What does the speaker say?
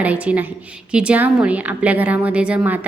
काढायची नाही, की ज्यामुळे आपल्या घरामध्ये जर माता.